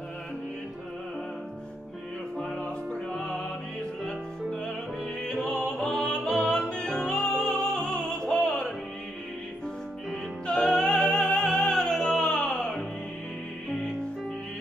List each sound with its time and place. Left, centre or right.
2.3 s music: centre
2.6 s music: centre
10.4 s music: centre